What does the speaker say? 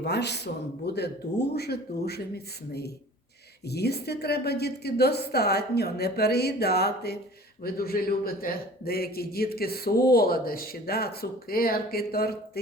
Ваш сон буде дуже-дуже міцний. Їсти треба, дітки, достатньо, не переїдати. Ви дуже любите, деякі дітки, солодощі, да, цукерки, торти.